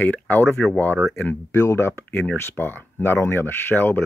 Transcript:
Out of your water and build up in your spa, not only on the shell, but